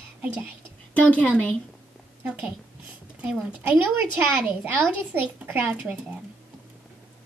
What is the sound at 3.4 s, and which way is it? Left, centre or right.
A woman's voice, centre.